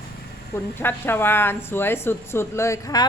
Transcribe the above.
คุณชัชวานสวยสุดๆเลยครับ